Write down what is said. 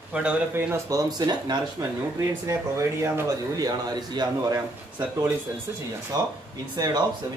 ഇപ്പോൾ ഡെവലപ്പ് ചെയ്യുന്ന സ്പേംസിന് nourishment, ന്യൂട്രിയൻസിനെ provide ചെയ്യാന്നുള്ള ജോലിയാണ് ആര് ചെയ്യുക എന്ന് പറയാം? സെർട്ടോളി സെൽസ് ചെയ്യുക. So inside of